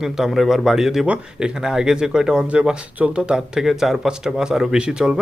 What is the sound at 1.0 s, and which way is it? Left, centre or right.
Speech, right.